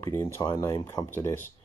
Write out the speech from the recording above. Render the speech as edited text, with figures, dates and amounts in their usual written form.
The entire name, come to this.